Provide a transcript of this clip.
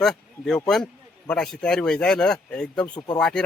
देव पण बट अशी तयारी वय जायला एकदम सुपर वाटी.